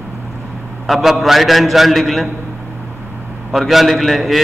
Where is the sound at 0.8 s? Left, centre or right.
Centre.